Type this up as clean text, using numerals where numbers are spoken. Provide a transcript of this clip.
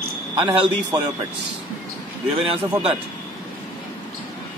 Unhealthy for your pets? Do you have any answer for that?